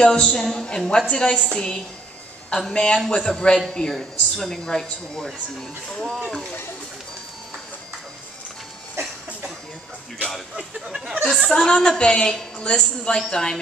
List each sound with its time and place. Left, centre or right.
0.0 s speech: centre
9.0 s cough: right
10.5 s speech: centre
11.4 s speech: centre